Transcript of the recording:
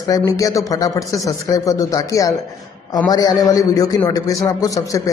Subscribe नहीं किया तो फटाफट से सब्सक्राइब कर दो ताकि हमारे आने वाली वीडियो की नोटिफिकेशन आपको सबसे पहले।